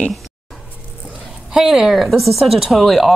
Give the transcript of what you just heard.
Hey there, this is such a totally